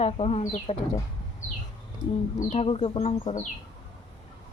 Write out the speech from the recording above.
রাখো, হ্যাঁ, ধূপকাঠিটা। ঠাকুরকে প্রণাম করো।